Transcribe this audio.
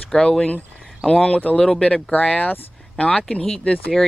Growing along with a little bit of grass. Now I can heat this area.